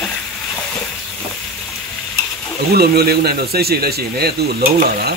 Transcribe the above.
အခုလိုမျိုးလေးဦးနိုင်တို့စိတ်ရှိလက်ရှိနဲ့သူ့ကိုလုံးလာတာ။